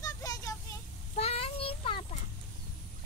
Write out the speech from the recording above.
पानी पापा।